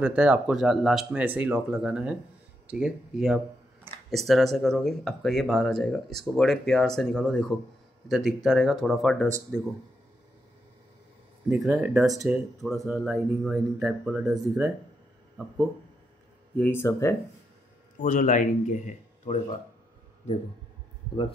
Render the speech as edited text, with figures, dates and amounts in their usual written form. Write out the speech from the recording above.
रहता है, आपको लास्ट में ऐसे ही लॉक लगाना है, ठीक है। ये आप इस तरह से करोगे आपका ये बाहर आ जाएगा। इसको बड़े प्यार से निकालो, देखो इधर दिखता रहेगा थोड़ा सा डस्ट, देखो दिख रहा है डस्ट है, थोड़ा सा lining winding type वाला डस्ट दिख रहा है आपको, यही सब है वो जो लाइनिंग के है थोड़े फार। देखो अगर।